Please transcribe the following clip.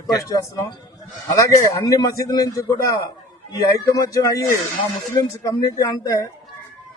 Request చేస్తున్నాం. అలాగే అన్ని మసీదుల నుంచి కూడా ఈ ఐకమత్యం అయ్యి మా ముస్లిమ్స్ కమ్యూనిటీ అంటే.